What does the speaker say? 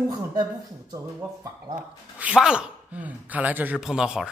横财不富，这回我发了。发了，嗯，看来这是碰到好事。